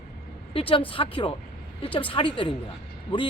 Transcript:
1.4kg, 1.4리터입니다. 물이.